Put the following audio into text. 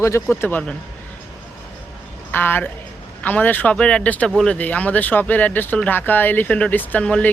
যোগাযোগ করতে পারবেন। আর আমাদের শপের অ্যাড্রেসটা বলে দিই। আমাদের শপের অ্যাড্রেসটা হলো Dhaka elephant road, eastern Mallika.